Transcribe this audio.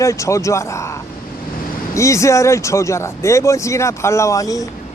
저주하라. 이스라엘을 저주하라. 네 번씩이나 발람왕이.